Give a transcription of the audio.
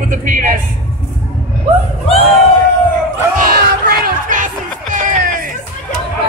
With the penis. Oh, right on Cassie's face!